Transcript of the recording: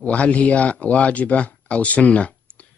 وهل هي واجبة أو سنة؟